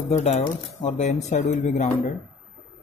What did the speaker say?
The diode or the N side will be grounded.